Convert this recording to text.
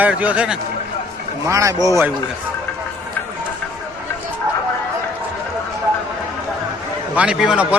થયો છે ને, માણા બહુ આવ્યું છે. પાણી પીવાનો.